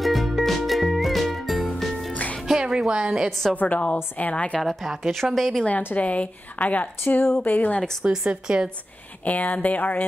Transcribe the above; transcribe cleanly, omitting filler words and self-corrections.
Hey everyone, it's Sopher Dolls, and I got a package from Babyland today. I got two Babyland exclusive kits, and they are